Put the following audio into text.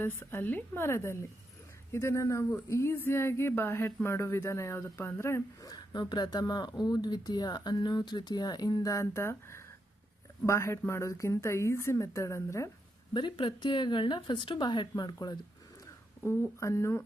ಅಲ್ಲಿ, ಮರದಲ್ಲಿ. ಇದನ್ನು ನಾವು ಈಸಿಯಾಗಿ ಬಾಹೆಟ್ ಮಾಡೋ ವಿಧಾನ ಯಾವುದಪ್ಪ ಅಂದರೆ, ನಾವು ಪ್ರಥಮ, ಉ ದ್ವಿತೀಯ, ಅನ್ನು ತೃತೀಯ, ಇಂದ ಅಂತ ಬಾಹೆಟ್ ಮಾಡೋದಕ್ಕಿಂತ ಈಸಿ ಮೆಥಡ್ ಅಂದರೆ ಬರೀ ಪ್ರತ್ಯಯಗಳನ್ನ ಫಸ್ಟು ಬಾಹೆಟ್ ಮಾಡ್ಕೊಳ್ಳೋದು. ಉ, ಅನ್ನು.